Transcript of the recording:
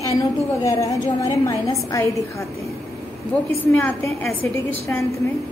NO2 वगैरह है जो हमारे -I दिखाते हैं, वो किस में आते हैं, एसिडिक स्ट्रेंथ में।